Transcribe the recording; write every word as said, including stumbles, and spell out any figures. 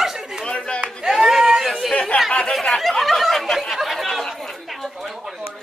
পরেরটা।